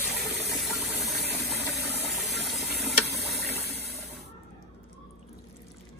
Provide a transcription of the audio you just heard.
(no speech)